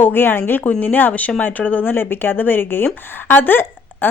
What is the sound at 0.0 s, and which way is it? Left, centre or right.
Speech, left.